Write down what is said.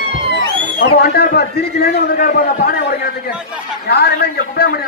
அப்ப வந்துட்டாருப்பா, திருச்சில இருந்து வந்திருக்காருப்பா அந்த பானை உடைக்கிறதுக்கு. யாருமே இங்க குப்பையாமட்டி.